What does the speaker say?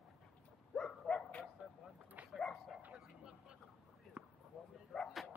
First set, 1-2, second set. Won the first.